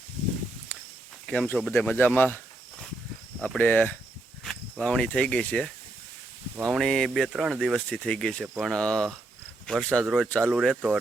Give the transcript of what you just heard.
કેમ છો બધે મજામાં? આપણે વાવણી થઈ ગઈ છે. વાવણી 2-3 દિવસથી થઈ ગઈ છે, પણ વરસાદ રોજ ચાલુ રહેતો.